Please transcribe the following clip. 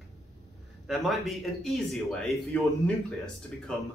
There might be an easier way for your nucleus to become